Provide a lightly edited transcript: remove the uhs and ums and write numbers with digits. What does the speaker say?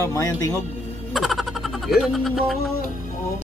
Mayang tingog. In my